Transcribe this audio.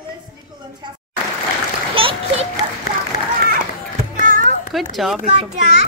Good job, Ikapu.